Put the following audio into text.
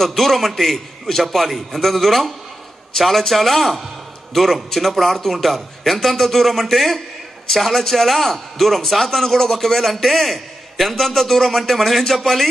దూరం అంటే నువ్వు చెప్పాలి. ఎంతెంత దూరం? చాలా చాలా దూరం. చిన్నప్పుడు ఆడుతూ ఉంటారు. ఎంతెంత దూరం అంటే చాలా చాలా దూరం. సాతాను కూడా ఒకవేళ అంటే ఎంతెంత దూరం అంటే మనం ఏం చెప్పాలి?